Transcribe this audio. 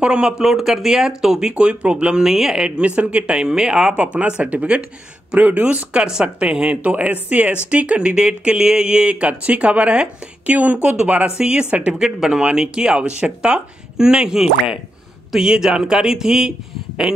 Form upload कर दिया है तो भी कोई प्रॉब्लम नहीं है, एडमिशन के टाइम में आप अपना सर्टिफिकेट प्रोड्यूस कर सकते हैं। तो SC ST candidate के लिए ये एक अच्छी खबर है कि उनको दोबारा से ये सर्टिफिकेट बनवाने की आवश्यकता नहीं है। तो ये जानकारी थी।